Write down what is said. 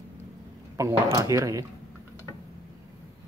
Penguat akhir ya.